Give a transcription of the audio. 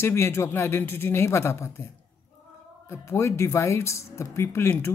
भी हैं जो अपना आइडेंटिटी नहीं बता पाते हैं। The poet divides the people into